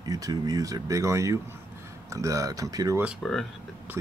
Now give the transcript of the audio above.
YouTube user Big on You, the Computer Whisperer.